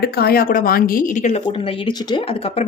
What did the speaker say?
காயாக கூட வாங்கி இடிக்கல்ல போட்டு நல்லா இடிச்சிட்டு அதுக்கப்புறம்.